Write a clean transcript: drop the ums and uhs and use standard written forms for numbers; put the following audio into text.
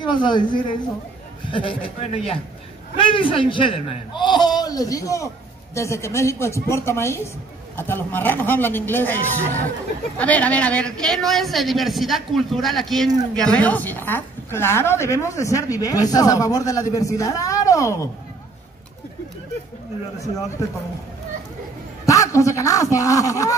Ibas a decir eso. Bueno, ya. Ladies and gentlemen. Oh, les digo, desde que México exporta maíz, hasta los marranos hablan inglés. A ver, a ver, a ver, ¿qué no es de diversidad cultural aquí en Guerrero? ¿Diversidad? Claro, debemos de ser diversos. ¿Tú estás a favor de la diversidad? Claro. Diversidad de todo. ¡Tacos de canasta!